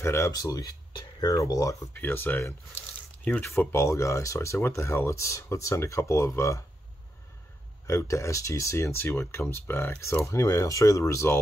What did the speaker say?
Had absolutely terrible luck with PSA and huge football guy. So I said, what the hell, let's send a couple of out to SGC and see what comes back. So anyway, I'll show you the result.